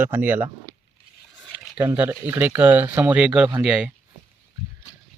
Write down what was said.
गळफांदी याला. त्यानंतर इकडे एक समोर एक गळफांदी आहे.